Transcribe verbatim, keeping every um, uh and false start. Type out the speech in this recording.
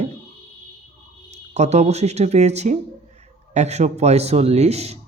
কত অবশিষ্ট পেয়েছি? একশো পঁয়তাল্লিশ।